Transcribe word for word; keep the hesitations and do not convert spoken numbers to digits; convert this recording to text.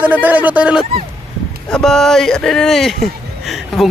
Tayo, tayo, tayo, tayo. Abay, ano, ano, ano.